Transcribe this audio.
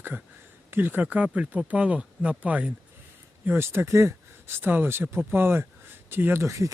Кілька капель попало на пагін. І ось таке сталося. Попали ті.